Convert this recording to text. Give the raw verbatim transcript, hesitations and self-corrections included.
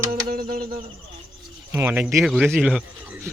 অনেক দিকে ঘুরেছিল।